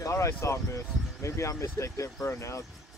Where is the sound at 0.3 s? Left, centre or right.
Left.